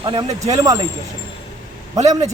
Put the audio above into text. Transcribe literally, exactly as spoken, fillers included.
અને અમને જેલમાં લઈ જશે. ભલે અમને.